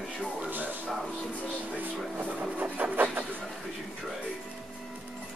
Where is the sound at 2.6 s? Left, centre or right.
Right.